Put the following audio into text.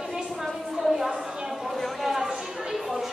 Když maminko, jasně, pojďte, všichni.